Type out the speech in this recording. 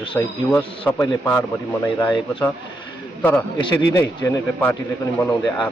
शहीद दिवस सबैले पहाडभरि मनाइरहेको छ, तर यसरी नै जेएनएलएफ पार्टीले पनि मनाउँदै आएको।